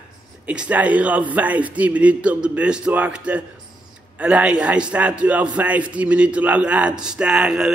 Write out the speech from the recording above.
Ik sta hier al 15 minuten op de bus te wachten. En hij staat u al 15 minuten lang aan te staren.